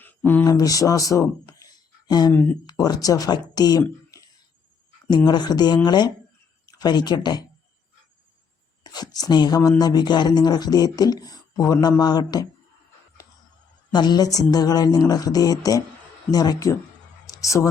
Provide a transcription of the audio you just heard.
വിശ്വാസവും ഉറച്ച ഭക്തിയും നിങ്ങളുടെ ഹൃദയങ്ങളെ ഭരിക്കട്ടെ. സ്നേഹമെന്ന വികാരം നിങ്ങളുടെ ഹൃദയത്തിൽ പൂർണ്ണമാകട്ടെ. നല്ല ചിന്തകളാൽ നിങ്ങളുടെ ഹൃദയത്തെ നിറയ്ക്കൂ. സുഖ.